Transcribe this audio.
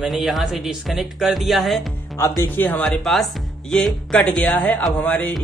मैंने यहाँ से डिस्कनेक्ट कर दिया है। अब देखिए हमारे पास ये कट गया है। अब हमारे